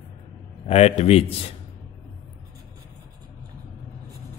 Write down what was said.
At which.